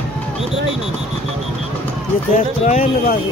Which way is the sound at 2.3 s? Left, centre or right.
Left.